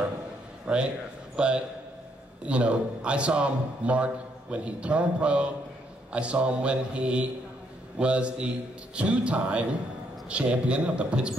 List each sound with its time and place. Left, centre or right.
0.7 s a man's voice: centre